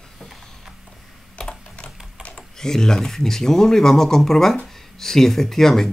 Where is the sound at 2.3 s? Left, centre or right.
Centre.